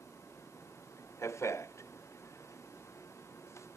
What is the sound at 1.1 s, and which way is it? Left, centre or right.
Speech, left.